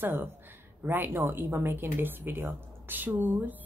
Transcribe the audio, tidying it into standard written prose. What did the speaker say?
Right now, even making this video, choose.